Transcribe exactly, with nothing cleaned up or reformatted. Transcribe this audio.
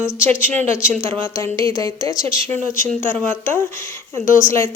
Church నుండి వచ్చిన తర్వాత అండి ఇదైతే. చర్చి నుండి వచ్చిన తర్వాత దోశలు అయితే.